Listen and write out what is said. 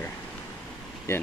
Yan.